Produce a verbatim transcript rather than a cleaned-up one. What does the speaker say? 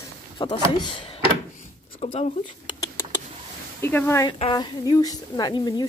Fantastisch. Het komt allemaal goed. Ik heb mijn uh, nieuwste, nou niet mijn nieuwste.